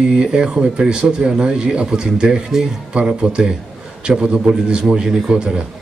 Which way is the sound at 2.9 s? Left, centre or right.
Right.